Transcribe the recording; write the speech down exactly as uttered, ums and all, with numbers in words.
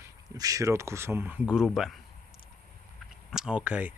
W środku są grube. Ok.